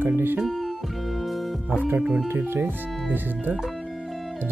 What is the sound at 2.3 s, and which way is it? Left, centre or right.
Speech, right.